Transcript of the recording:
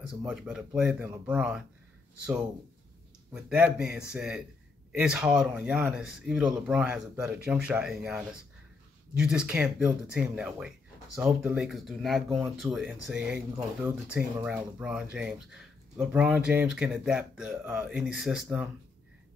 Is a much better player than LeBron. So with that being said, it's hard on Giannis, even though LeBron has a better jump shot than Giannis. You just can't build the team that way. So I hope the Lakers do not go into it and say, hey, we're going to build the team around LeBron James. LeBron James can adapt to any system.